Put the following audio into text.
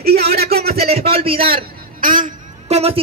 Y ahora, ¿cómo se les va a olvidar? Ah, como si